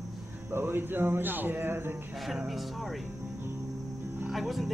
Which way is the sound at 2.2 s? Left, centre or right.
Centre.